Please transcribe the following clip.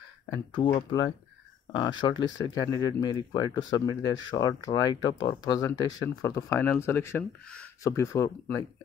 And to apply, shortlisted candidate may require to submit their short write-up or presentation for the final selection. So before like